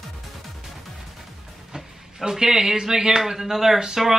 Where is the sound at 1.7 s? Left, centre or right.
Right.